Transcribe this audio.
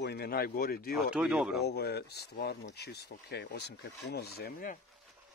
Ovo im je najgori dio. A to je dobro. Ovo je stvarno čisto ok, osim kad je puno zemlje.